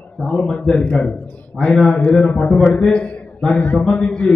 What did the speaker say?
చాలా మంచి అధికారి. ఆయన ఏదైనా పట్టుబడితే దానికి సంబంధించి.